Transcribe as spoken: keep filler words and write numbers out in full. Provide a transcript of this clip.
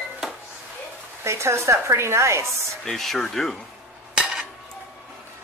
They toast up pretty nice. They sure do.